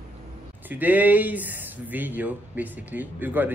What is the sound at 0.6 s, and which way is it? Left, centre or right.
Speech, centre.